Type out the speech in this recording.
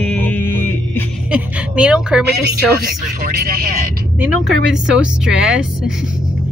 Ninong Kermit is so stressed.